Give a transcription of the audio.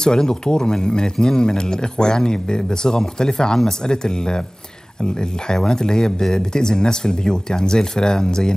سؤالين دكتور من اثنين من الإخوة يعني بصيغة مختلفة عن مسألة الحيوانات اللي هي بتأذي الناس في البيوت، يعني زي الفئران، زي.